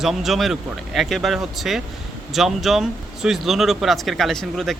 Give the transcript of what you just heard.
জমজমের উপরে, একেবারে হচ্ছে জমজম সুইস লোনের উপর আজকের কালেকশনগুলো দেখতে।